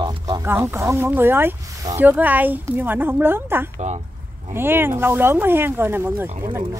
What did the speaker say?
Còn mọi người ơi. Còn. Chưa có ai nhưng mà nó không lớn ta. Còn. Hen, lâu lớn quá hen rồi nè mọi người. Để mình.